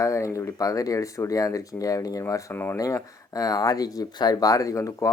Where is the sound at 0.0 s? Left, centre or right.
Left.